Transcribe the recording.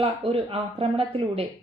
ഒരു ആക്രമണത്തിലൂടെ.